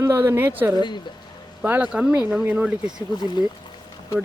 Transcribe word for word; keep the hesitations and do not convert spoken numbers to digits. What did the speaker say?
ಚಂದವಾದ nature ಬಹಳ ಕಮ್ಮಿ ನಮಗೆ ನೋಡಲಿಕ್ಕೆ ಸಿಗುದಿಲ್ಲ. ನೋಡಿ.